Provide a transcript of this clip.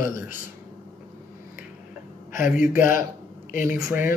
Others. Have you got any friends?